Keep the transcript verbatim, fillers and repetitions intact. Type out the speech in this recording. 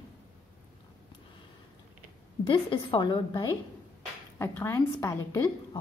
This is followed by a transpalatal.